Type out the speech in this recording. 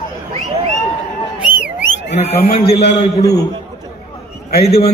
మన ఖమ్మం జిల్లాలో ఇప్పుడు 500.